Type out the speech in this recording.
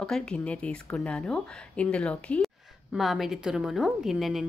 ఒక గిన్నె తీసుకున్నాను. ఇందులోకి మామిడి తురుమును గిన్నె నిండా.